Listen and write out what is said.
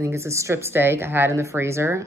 I think it's a strip steak I had in the freezer.